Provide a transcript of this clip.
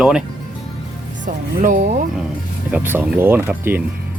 โลนี่ 2 โล นะครับ 2 โลนะครับจีน